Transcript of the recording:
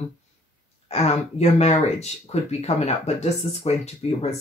Your marriage could be coming up, but this is going to be resolved.